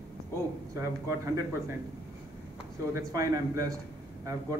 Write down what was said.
Oh, so I have got 100%. So that's fine, I'm blessed. I've got